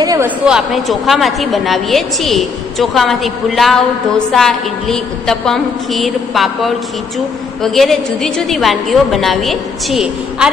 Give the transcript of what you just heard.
વસ્તુઓ આપણે ચોખામાંથી બનાવીએ છીએ. ચોખામાંથી પુલાવ, ઢોસા, ઇડલી, ઉત્તપમ, ખીર, પાપડ, ખીચું વગેરે જુદી જુદી વાનગીઓ બનાવીએ છીએ. આ.